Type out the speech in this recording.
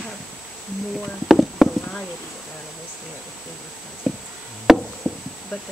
Have more variety of animals there if they were present. But